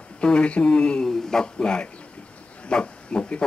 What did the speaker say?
Tôi xin đọc lại một cái câu.